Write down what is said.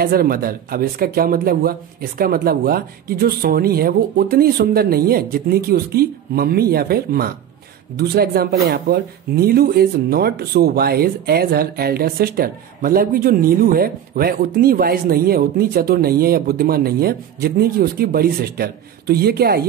As her mother. अब इसका क्या मतलब हुआ? इसका मतलब हुआ कि जो सोनी है वो उतनी सुंदर नहीं है जितनी कि उसकी मम्मी या फिर माँ। दूसरा एग्जाम्पल है यहाँ पर, Neelu is not so wise as her elder sister. मतलब कि जो नीलू है वह उतनी वाइज नहीं है, उतनी चतुर नहीं है या बुद्धिमान नहीं है जितनी कि उसकी बड़ी सिस्टर। तो ये क्या है?